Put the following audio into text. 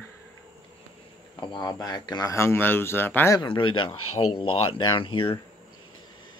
A while back, and I hung those up. I haven't really done a whole lot down here.